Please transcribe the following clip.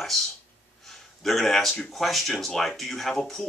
They're going to ask you questions like, do you have a pool?